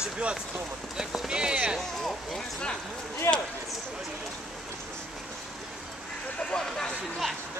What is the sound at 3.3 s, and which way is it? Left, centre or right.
Speech, left.